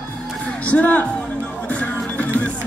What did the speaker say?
Sira.